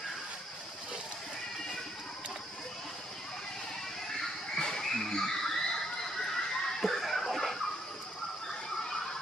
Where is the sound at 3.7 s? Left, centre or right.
Centre.